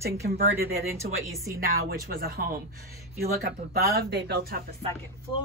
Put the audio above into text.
And converted it into what you see now, which was a home. If you look up above, they built up a second floor.